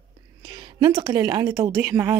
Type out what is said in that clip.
ننتقل الآن لتوضيح معاني.